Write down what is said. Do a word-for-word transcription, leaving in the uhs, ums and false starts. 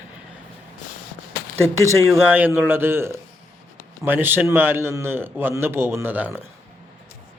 തെറ്റ് ചെയ്യുക എന്നുള്ളത് മനുഷ്യന്മാരിൽ നിന്ന് വന്നു പോകുന്നതാണ്.